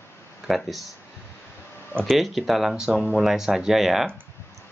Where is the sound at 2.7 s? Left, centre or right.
Centre.